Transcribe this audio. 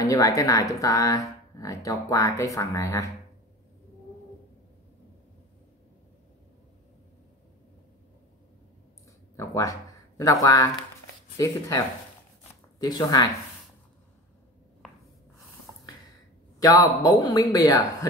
Như vậy cái này chúng ta cho qua cái phần này ha. Cho qua. Chúng ta qua tiết tiếp theo, tiết số 2. Cho 4 miếng bìa.